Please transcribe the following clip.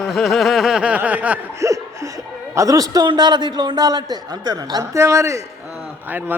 అదృష్టం ఉండాలి దీంట్లో ఉండాలంటే. అంతేనా? అంతే మరి. ఆయన.